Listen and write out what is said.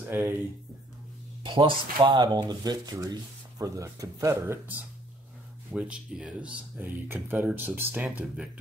A +5 on the victory for the Confederates, which is a Confederate substantive victory.